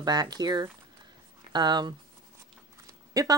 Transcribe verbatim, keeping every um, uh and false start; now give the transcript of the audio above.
Back here. Um, if I